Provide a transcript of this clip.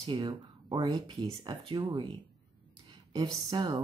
Or a piece of jewelry? If so,